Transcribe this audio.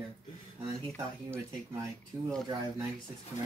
And then he thought he would take my two-wheel drive 96 Camaro.